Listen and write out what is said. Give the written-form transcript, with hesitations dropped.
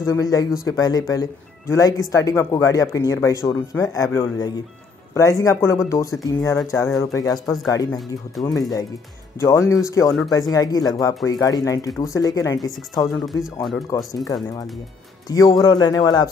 तो मिल जाएगी उसके पहले पहले जुलाई की स्टार्टिंग में आपको गाड़ी आपके near by showrooms में अवेलेबल हो जाएगी। प्राइसिंग आपको लगभग 2 से 3 हज़ार 4 हज़ार रुपये के आसपास गाड़ी महंगी होते हुए मिल जाएगी। जो ऑल न्यूज़ की on road pricing आएगी लगभग आपको ये गाड़ी 92 से लेकर 96,000 rupees on road costing करने वाली है। तो ये ओवरऑल रहने वाला आप।